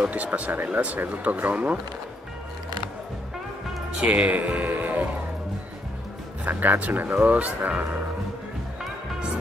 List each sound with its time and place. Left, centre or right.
0.1 s speech: right
4.0 s speech: right
4.4 s music: right
6.4 s speech: right